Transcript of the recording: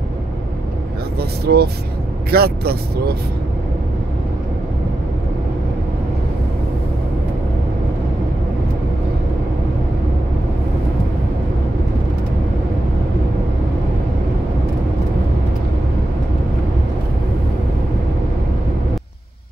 Katastrofa, katastrofa.